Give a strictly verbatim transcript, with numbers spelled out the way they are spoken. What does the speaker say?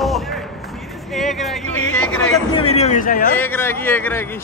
एक रह गई भाई, एक रह गई मेरी हमेशा यार, एक रह गई, एक रह गई।